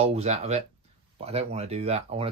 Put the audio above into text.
Holes out of it, but I don't want to do that. I want to